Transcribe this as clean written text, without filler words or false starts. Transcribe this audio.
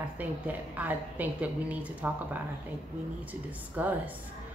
I think that we need to talk about. I think we need to discuss.